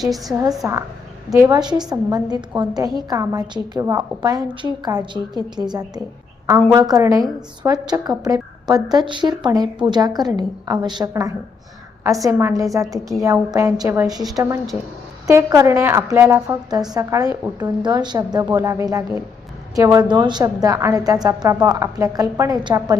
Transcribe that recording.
सहसा देवाशी संबंधित कोणत्याही कामाची किंवा उपायांची काळजी घेतली जाते. आंघोळ करणे, स्वच्छ कपडे, पद्धतशीरपणे पूजा करणे आवश्यक नाही. असे मानले जाते की या उपायांचे वैशिष्ट्य म्हणजे ते करणे आपल्याला फक्त सकाळी उठून दोन शब्द बोलावे लागेल. केवळ दोन शब्द आणि त्याचा प्रभाव आपल्या कल्पनेच्या.